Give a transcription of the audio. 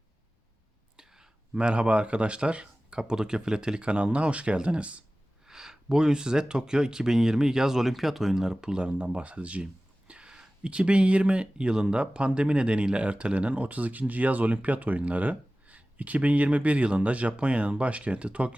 Merhaba arkadaşlar, Kapadokya Filateli kanalına hoş geldiniz. Bugün size Tokyo 2020 Yaz Olimpiyat Oyunları pullarından bahsedeceğim. 2020 yılında pandemi nedeniyle ertelenen 32. Yaz Olimpiyat Oyunları, 2021 yılında Japonya'nın başkenti Tokyo